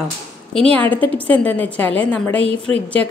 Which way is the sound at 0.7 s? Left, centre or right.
Centre.